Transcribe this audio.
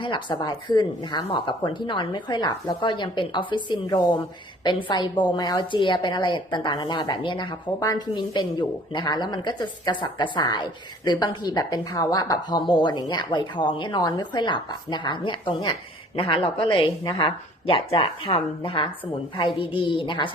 ให้หลับสบายขึ้นนะคะ เหมาะกับคนที่นอนไม่ค่อยหลับ แล้วก็ยังเป็นออฟฟิศซินโดรมเป็นไฟโบไมอัลเจีย เป็นอะไรต่างๆนานาแบบนี้นะคะ เพราะบ้านพี่มิ้นเป็นอยู่นะคะ แล้วมันก็จะกระสับกระส่าย หรือบางทีแบบเป็นภาวะแบบฮอร์โมนอย่างเงี้ยวัยทองเนี้ยนอนไม่ค่อยหลับอะนะคะ เนี่ยตรงเนี้ยนะคะ เราก็เลยนะคะ อยากจะทำนะคะ สมุนไพรดีๆนะคะ